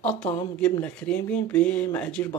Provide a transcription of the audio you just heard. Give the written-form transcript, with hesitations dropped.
أطعم جبنة كريمي بمقادير.